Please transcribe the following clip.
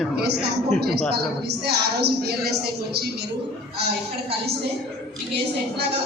Case compound చేసుకోవాలనిపిస్తే ఆ రోజు డిఎల్ఎస్ఏకి వచ్చి మీరు ఇక్కడ కలిస్తే మీ కేసు ఎట్లాగా.